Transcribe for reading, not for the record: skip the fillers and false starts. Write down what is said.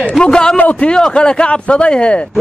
Mugga amawtiyoo kale ka cabsaday hee.